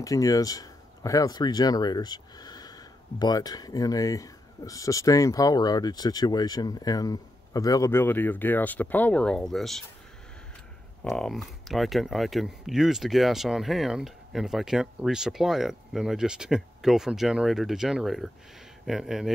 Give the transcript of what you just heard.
Thinking is, I have three generators, but in a sustained power outage situation and availability of gas to power all this, I can use the gas on hand, and if I can't resupply it, then I just go from generator to generator. And